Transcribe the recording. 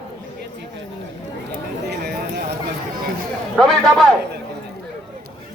Ravi Tapau.